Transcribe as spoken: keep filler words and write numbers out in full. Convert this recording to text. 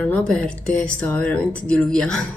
Erano aperte, stava veramente diluviando.